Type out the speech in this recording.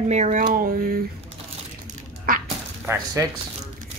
Marion. Pack 6.